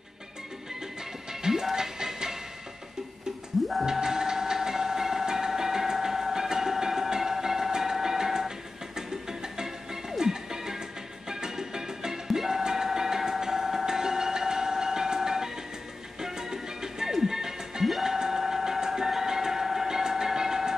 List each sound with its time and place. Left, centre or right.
1.3 s music: centre
3.6 s music: centre
3.9 s a sound: centre
11.2 s music: right
18.0 s a sound: centre
20.0 s train: centre